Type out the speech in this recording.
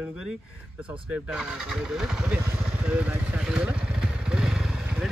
ତେଣୁକରି ତ ସବସ୍କ୍ରାଇବ୍ଟା କରେଇଦେବେ। ଓକେ, ତ ଏବେ ବାଇକ୍ ଷ୍ଟାର୍ଟ ହେଇଗଲା। ଓକେ।